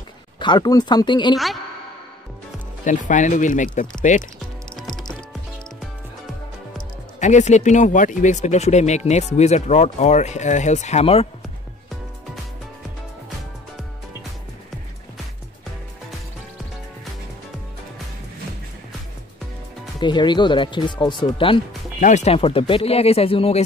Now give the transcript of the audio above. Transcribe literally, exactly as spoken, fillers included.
Cartoon something any. Then finally we'll make the bed. And guys, let me know what you expect. Should I make next, Wizard Rod or uh, Hell's Hammer? Okay, here we go. The rat cage is also done. Now it's time for the bed. So yeah guys, as you know guys,